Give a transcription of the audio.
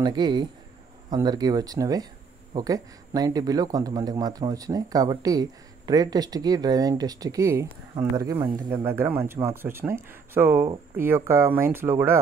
మనకి అందరికీ వచ్చినవే. ఓకే, 90 బిలో కొంతమందికి మాత్రం వచ్చినాయి. కాబట్టి ట్రేడ్ టెస్ట్కి, డ్రైవింగ్ టెస్ట్కి అందరికీ మంచి దగ్గర మంచి మార్క్స్ వచ్చినాయి. సో ఈ యొక్క మైన్స్లో కూడా.